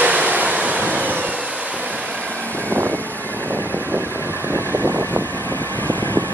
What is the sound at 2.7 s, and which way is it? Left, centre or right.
Vehicle, right.